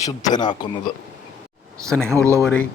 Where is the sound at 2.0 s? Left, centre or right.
Centre.